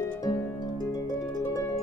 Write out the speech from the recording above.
(no speech)